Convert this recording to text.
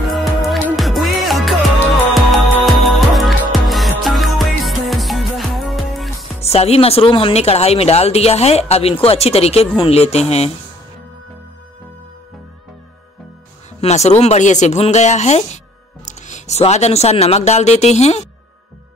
सभी मशरूम हमने कढ़ाई में डाल दिया है। अब इनको अच्छी तरीके भून लेते हैं। मशरूम बढ़िया से भुन गया है। स्वाद अनुसार नमक डाल देते हैं।